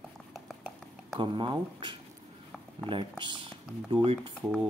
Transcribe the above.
come out. Let's do it for